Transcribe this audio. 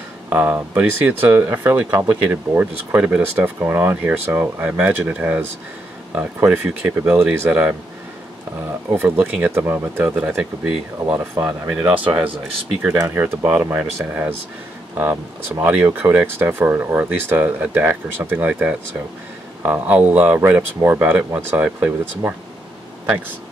But you see it's a fairly complicated board. There's quite a bit of stuff going on here, so I imagine it has quite a few capabilities that I'm overlooking at the moment, though, that I think would be a lot of fun. I mean, it also has a speaker down here at the bottom. I understand it has some audio codec stuff, or at least a DAC or something like that. So I'll write up some more about it once I play with it some more. Thanks.